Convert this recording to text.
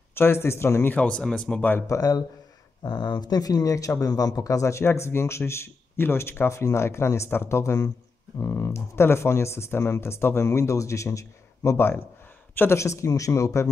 Cześć, z tej strony Michał z msmobile.pl. W tym filmie chciałbym Wam pokazać, jak zwiększyć ilość kafli na ekranie startowym w telefonie z systemem testowym Windows 10 Mobile. Przede wszystkim musimy upewnić